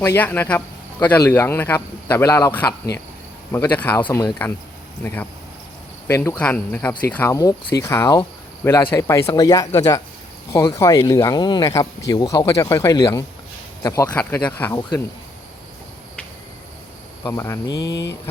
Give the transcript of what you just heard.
ระยะนะครับ ก็จะเหลืองนะครับ แต่เวลาเราขัดเนี่ย มันก็จะขาวเสมอกันนะครับ เป็นทุกคันนะครับ สีขาวมุก สีขาว เวลาใช้ไปสักระยะก็จะค่อยๆเหลืองนะครับ ผิวเขาก็จะค่อยๆเหลือง แต่พอขัดก็จะขาวขึ้น ประมาณนี้